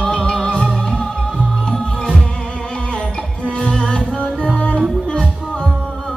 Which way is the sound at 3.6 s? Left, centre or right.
Left.